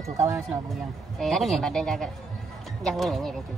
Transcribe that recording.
Tuuka wansi n'ogulyamu. Mbadde njagala. Jangu nyenye ebintu.